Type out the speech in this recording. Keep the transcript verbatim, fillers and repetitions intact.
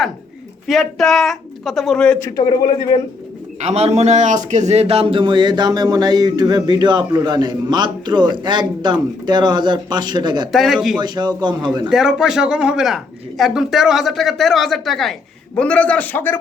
পেয়ারটা কত পড়বে ছোট্ট করে বলে দিবেন। আমার মনে হয় আজকে যে দাম দেবো এই দামে মনে হয় ইউটিউবে ভিডিও আপলোড হয় নাই। মাত্র একদম তেরো হাজার পাঁচশো টাকা। তাই নাকি? পয়সাও কম হবে না। তেরো পয়সা কম হবে না, একদম তেরো হাজার টাকা, তেরো হাজার টাকায়। বন্ধুরা যারা শখের।